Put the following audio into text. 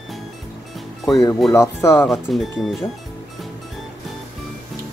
거의 뭐 랍스타 같은 느낌이죠.